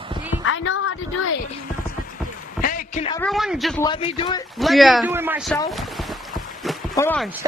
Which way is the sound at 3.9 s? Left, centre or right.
Centre.